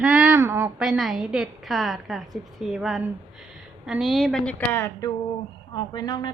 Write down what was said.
ห้ามออกไปไหนเด็ดขาดค่ะ 14 วัน อันนี้บรรยากาศดูออกไปนอกหน้า